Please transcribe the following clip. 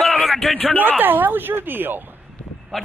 What the hell's your deal?